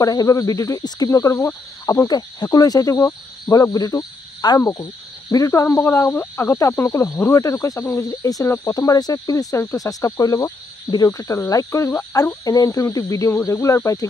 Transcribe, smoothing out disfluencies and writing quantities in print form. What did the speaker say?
পাৰে। সেইবাবে ভিডিঅ'টো স্কিপ নকৰিব, আপোনালোকে শেষলৈ চাই থাকিব। বলক, ভিডিঅ'টো আৰম্ভ কৰোঁ। ভিডিঅ'টো আৰম্ভ কৰাৰ আগতে আপোনালোকৰ সৰু এটা ৰিকুৱেষ্ট, আপোনালোকে যদি এই চেনেলত প্ৰথমবাৰ আহিছে, প্লিজ চেনেলটো ছাবস্ক্ৰাইব কৰি ল'ব, ভিডিঅ'টো এটা লাইক কৰি দিব আৰু এনে ইনফৰ্মেটিভ ভিডিঅ' মোৰ ৰেগুলাৰ পাই থাকিব।